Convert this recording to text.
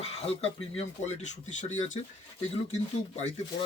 হালকা প্রিমিয়াম কোয়ালিটির সুতির শাড়ি আছে। এগুলো কিন্তু বাড়িতে পরা।